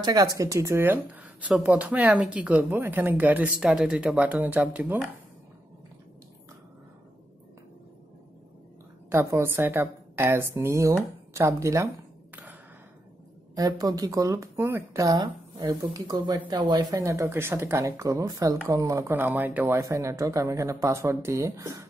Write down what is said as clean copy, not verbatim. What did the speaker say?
আজকের tutorial. So প্রথমে আমি কি করব, এখানে গেট স্টার্টেড এটা বাটনে চাপ দিব, তারপর set up as new চাপ দিলাম। এরপর কি করব, একটা ওয়াইফাই নেটওয়ার্কের সাথে কানেক্ট করব। ফ্যালকন মনে করুন আমার এটা ওয়াইফাই নেটওয়ার্ক, আমি এখানে পাসওয়ার্ড দিয়ে